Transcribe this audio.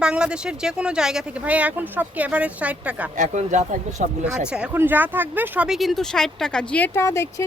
বাংলাদেশের যে কোনো জায়গা থেকে। ভাই, এখন সব কি এভারেজ 60 টাকা? এখন যা থাকবে সবগুলো 60। আচ্ছা, এখন যা থাকবে সবই কিন্তু 60 টাকা। যেটা দেখছেন।